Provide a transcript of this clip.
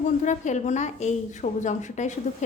বন্ধুরা ফেলবো না, এই সবুজ অংশটাই শুধু।